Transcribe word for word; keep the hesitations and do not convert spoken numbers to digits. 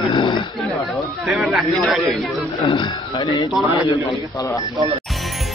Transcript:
त्यहाँबाट राख्ने।